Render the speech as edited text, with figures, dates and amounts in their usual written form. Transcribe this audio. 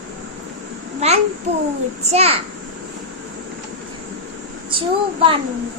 One പൂച്ച. Two വണ്ട്.